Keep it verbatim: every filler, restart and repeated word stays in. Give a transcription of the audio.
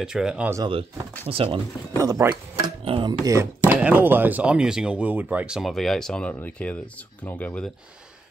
Oh, there's another, what's that one? Another brake. Um, yeah, and, and all those, I'm using a Wilwood brakes on my V eight, so I don't really care, that can all go with it.